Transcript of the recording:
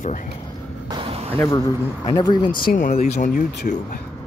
I never even seen one of these on YouTube.